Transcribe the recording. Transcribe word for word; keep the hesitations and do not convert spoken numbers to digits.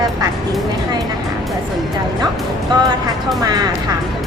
ปักลิงก์ไว้ให้นะคะเผื่อสนใจเนาะก็ทักเข้ามาถามทะ